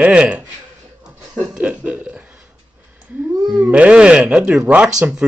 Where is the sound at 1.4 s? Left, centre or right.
Centre.